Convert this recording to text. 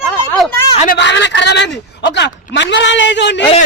ఆమె బాధ నాకు అర్థమైంది. ఒక మన్మరాలేదు.